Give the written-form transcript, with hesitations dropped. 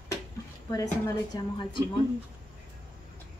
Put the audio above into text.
Por eso no le echamos al chimol.